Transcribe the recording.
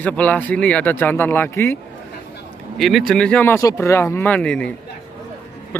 Sebelah sini ada jantan lagi. Ini jenisnya masuk Brahman ini.